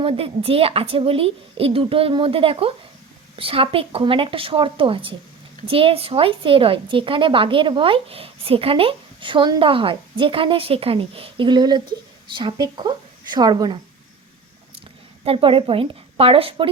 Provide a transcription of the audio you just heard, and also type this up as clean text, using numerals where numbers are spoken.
মধ্যে যে আছে বলি, এই দুটোর মধ্যে দেখো সাপেক্ষ মানে একটা শর্ত আছে, যে সয় সে রয়, যেখানে বাঘের ভয় সেখানে সন্ধ্যা হয়, যেখানে সেখানে, এগুলো হলো কি সাপেক্ষ সর্বনাম। তারপরে পয়েন্ট, পারস্পরিক।